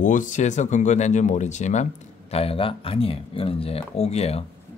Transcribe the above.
무엇에서 근거된지 모르지만 다이아가 아니에요. 이거는 이제 옥이에요.